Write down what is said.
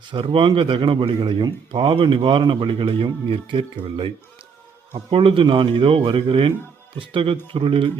சர்வாங்க தகன பலிகளையும் பாவ நிவாரண பலிகளையும் நீர் கேட்கவில்லை. அப்பொழுது நான் இதோ வருகிறேன், புஸ்தகச் சுருளில்